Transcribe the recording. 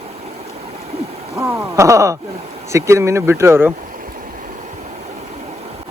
ಸಿಕ್ಕಿದ ಮೀನು ಬಿಟ್ರು ಅವರು.